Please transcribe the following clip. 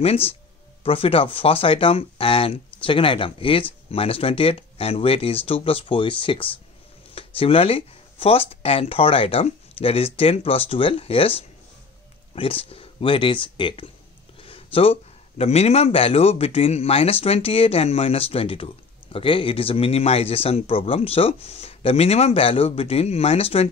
Means profit of first item and second item is minus 28 and weight is 2 plus 4 is 6. Similarly, first and third item, that is 10 plus 12, yes, its weight is 8. So the minimum value between minus 28 and minus 22, okay, it is a minimization problem. So the minimum value between minus